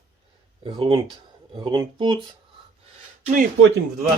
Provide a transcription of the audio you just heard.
Ґрунт, ґрунтпуц. Ну і потім в два